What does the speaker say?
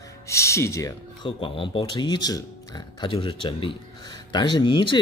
细节和官网保持一致，哎，它就是真币。但是你这。